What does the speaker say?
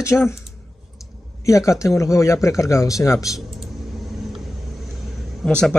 Y acá tengo los juegos ya precargados en apps. Vamos a